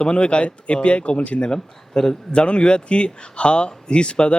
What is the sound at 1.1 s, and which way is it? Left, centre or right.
Speech, left.